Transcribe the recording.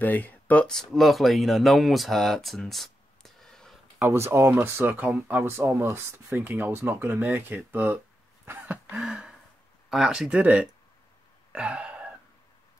But luckily, you know, no one was hurt, and I was almost thinking I was not going to make it, but I actually did it.